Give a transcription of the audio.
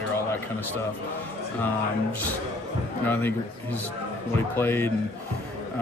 All that kind of stuff. Just, I think he's what he played and.